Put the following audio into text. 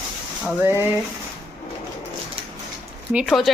હવે મીઠો.